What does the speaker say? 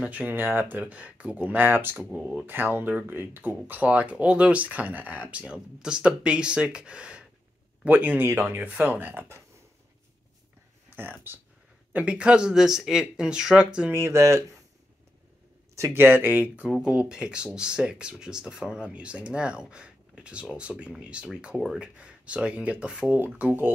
Messaging app, the Google Maps, Google Calendar, Google Clock, all those kind of apps, you know, just the basic what you need on your phone apps. And because of this, it instructed me that to get a Google Pixel 6, which is the phone I'm using now, which is also being used to record, so I can get the full Google